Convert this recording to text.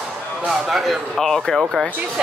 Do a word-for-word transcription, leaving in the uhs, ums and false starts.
No, not every. Oh, okay, okay.